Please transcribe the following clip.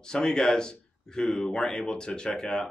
Some of you guys who weren't able to check out